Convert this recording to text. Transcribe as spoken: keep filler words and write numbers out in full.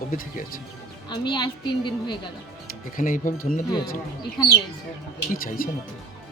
কবে থেকে আছেন? আমি আজ তিন দিন হয়ে গেল। এখানে এইভাবে ধর্ণা দিয়ে আছেন? এখানে আছি। কি চাইছেন আপনি?